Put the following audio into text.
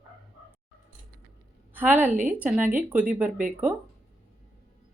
ಹಾಲಲ್ಲಿ ಚೆನ್ನಾಗಿ ಕುದಿ ಬರಬೇಕು.